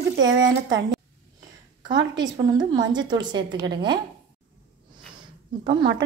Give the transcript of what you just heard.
இதுக்கு தேவையான தண்ணி, 1/4 டீஸ்பூன் வந்து மஞ்சத்தூள் சேர்த்துக்கிடுங்க. இப்போ மட்டன்.